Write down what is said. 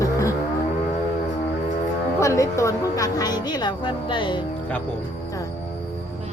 เพิ่นลิตนเพิ่นก็ให้นี่แหละเพิ่นได้ ครับผม จ้ะ